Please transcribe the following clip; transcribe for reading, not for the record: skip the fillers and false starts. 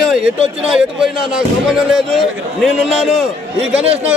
ఎటు వచ్చినా ఎటు పోయినా నాకు సంబంధం లేదు, నేనున్నాను. ఈ గణేష్ నగర్.